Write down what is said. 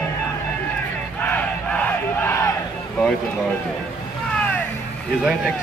Leute, Leute. Ihr seid